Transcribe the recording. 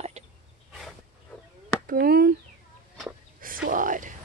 Boom. Slide.